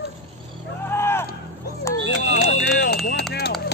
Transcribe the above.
Boa, Theo, boa, Theo.